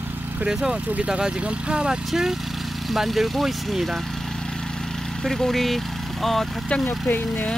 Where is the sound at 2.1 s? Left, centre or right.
Centre.